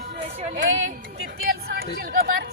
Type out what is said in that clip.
ए, ते तेल सांडशील का बार.